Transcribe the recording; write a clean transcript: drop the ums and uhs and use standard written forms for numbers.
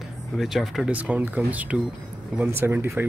which after discount comes to $175.